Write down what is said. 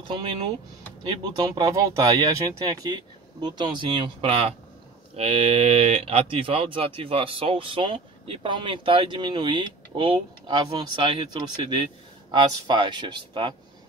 Botão menu e botão para voltar. E a gente tem aqui botãozinho para ativar ou desativar só o som e para aumentar e diminuir ou avançar e retroceder as faixas, tá?